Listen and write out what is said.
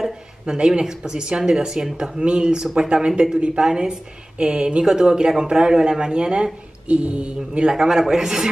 Donde hay una exposición de 200.000 supuestamente tulipanes. Nico tuvo que ir a comprar algo a la mañana y mira la cámara porque no sé si